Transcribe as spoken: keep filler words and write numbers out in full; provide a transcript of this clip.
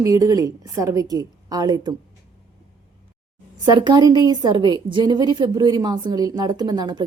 വീടുകളിൽ സർവേക്ക് ആളെത്തും. സർക്കാരിന്റെ ഈ സർവേ ജനുവരി, ഫെബ്രുവരി മാസങ്ങളിൽ നടത്തുമെന്നാണ്.